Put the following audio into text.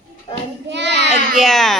11.